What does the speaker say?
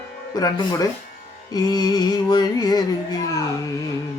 രണ്ടും കൂടെ ഈ വഴിയരുകിൽ.